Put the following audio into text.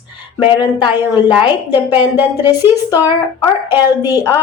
Meron tayong light dependent resistor or LDR.